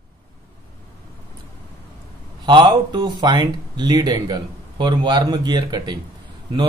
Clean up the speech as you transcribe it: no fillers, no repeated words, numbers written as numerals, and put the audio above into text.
How to find lead angle for worm gear cutting?